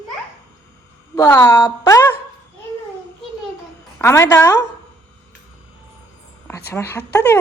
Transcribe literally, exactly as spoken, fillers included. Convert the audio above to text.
বাবা, আমায় দাও। আচ্ছা, আমার হাতটা দেবে।